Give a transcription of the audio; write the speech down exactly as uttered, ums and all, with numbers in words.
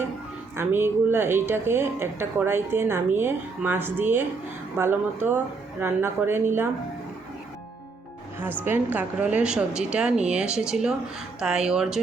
আমি এগুলা এইটাকে একটা কড়াইতে নামিয়ে মাছ দিয়ে ভালো মতো রান্না করে নিলাম। হাজব্যান্ড কাঁকরোলের সবজিটা নিয়ে এসেছিলো, তাই ওর জন্য।